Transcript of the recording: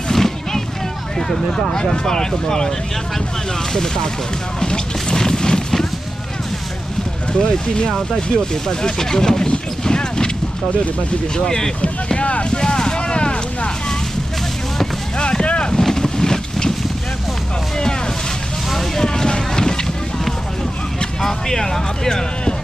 土城没办法像到这么大个，所以尽量在6点半之前就到土城，到6点半之前就到土城。阿扁啦，阿扁啦。